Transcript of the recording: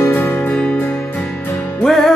Where